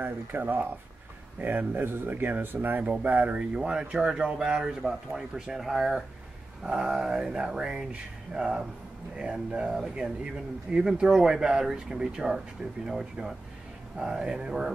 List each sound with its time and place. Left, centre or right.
0.0 s speech: right; by 14.7 s centre